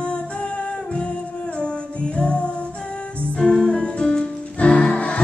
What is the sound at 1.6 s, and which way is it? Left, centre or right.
Music, left.